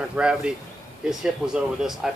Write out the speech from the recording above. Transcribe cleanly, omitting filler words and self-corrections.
Of gravity, his hip was over this. I